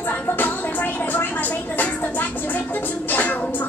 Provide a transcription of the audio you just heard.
Time for ball and pray the gram. I think the system got you victim to your own.